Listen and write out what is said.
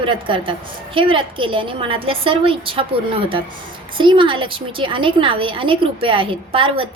व्रत करतात. हे व्रत केल्याने मनातल्या सर्व इच्छा पूर्ण होतात. श्री महालक्ष्मीची अनेक नावे, अनेक रूपे आहेत. पार्वती.